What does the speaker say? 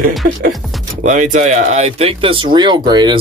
Let me tell you, I think this real grade is